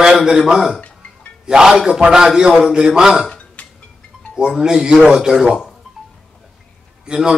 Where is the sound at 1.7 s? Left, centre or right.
Centre.